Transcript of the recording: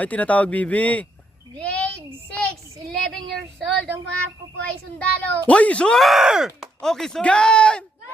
Ay, tinatawag, Bibi. Grade 6, 11 years old. Ang pangarap ko po ay sundalo. Hoy, sir! Okay, sir. Game!